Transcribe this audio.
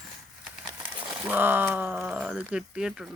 വാ, അത് കിട്ടിയിട്ടുണ്ട്.